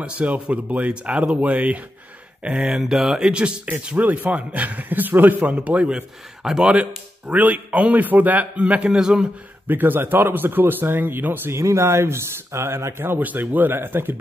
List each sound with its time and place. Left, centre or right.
0.0 s speech: right
2.8 s speech: centre
4.0 s a man's voice: right
5.5 s speech: right
8.5 s speech: right
8.9 s speech: centre
9.7 s speech: right
13.2 s a man's voice: right
13.7 s speech: right